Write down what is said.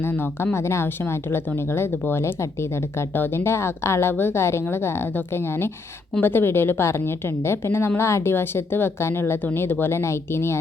നോക്കാം. അതിനാവശ്യമായിട്ടുള്ള തുണികൾ ഇതുപോലെ കട്ട് ചെയ്തെടുക്കാം കേട്ടോ. ഇതിന്റെ അളവ് കാര്യങ്ങൾ ഇതൊക്കെ ഞാൻ മുമ്പത്തെ വീഡിയോയിൽ പറഞ്ഞിട്ടുണ്ട്. പിന്നെ നമ്മൾ അടിവശത്ത് വെക്കാനുള്ള തുണി ഇതുപോലെ നൈറ്റിന്ന് ഞാൻ